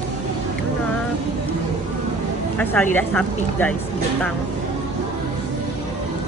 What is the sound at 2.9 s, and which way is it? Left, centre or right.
Speech, centre.